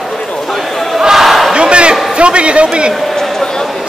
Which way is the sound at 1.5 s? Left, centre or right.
Right.